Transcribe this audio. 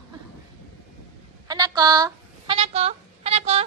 花子、花子、花子。